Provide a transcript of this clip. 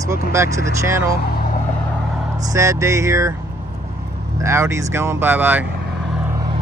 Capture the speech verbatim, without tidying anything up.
Welcome back to the channel. Sad day here. The Audi's going bye-bye.